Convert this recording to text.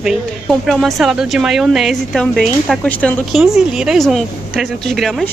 Comprar uma salada de maionese também, tá custando 15 liras, 300 gramas.